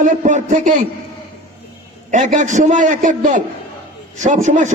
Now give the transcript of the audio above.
পর থেকেই এক এক সময় এক এক দল সব সময়।